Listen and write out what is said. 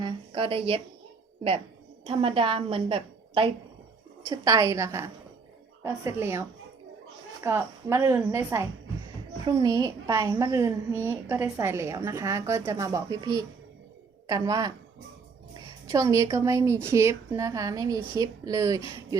ก็ได้เย็บแบบธรรมดาเหมือนแบบไต ชุดไตละค่ะ ก็เสร็จแล้ว ก็มะรืนได้ใส่ พรุ่งนี้ไปมะรืนนี้ก็ได้ใส่แล้วนะคะ ก็จะมาบอกพี่ๆ กันว่า ช่วงนี้ก็ไม่มีคลิปนะคะ ไม่มีคลิปเลยอยู่